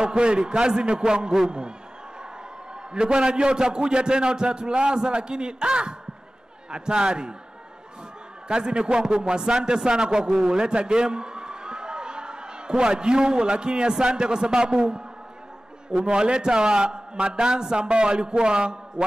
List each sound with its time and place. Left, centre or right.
0.0 s a man's voice: right
2.7 s a man's voice: right
8.5 s a man's voice: right